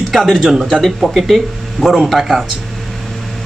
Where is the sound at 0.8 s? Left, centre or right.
Centre.